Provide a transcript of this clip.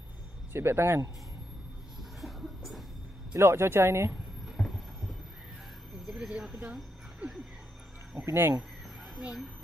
Cik beg tangan. Elok cuaca ini. Jadi orang Kedah. Orang Penang. Penang.